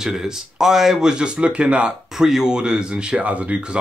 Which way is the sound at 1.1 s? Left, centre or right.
Right.